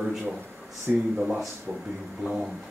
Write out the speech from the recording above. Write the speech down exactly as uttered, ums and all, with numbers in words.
Virgil, seeing the lustful being blown.